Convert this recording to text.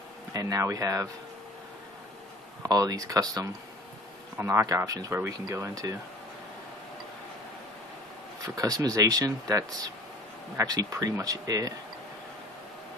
And now we have all of these custom unlock options where we can go into. For customization, that's actually pretty much it.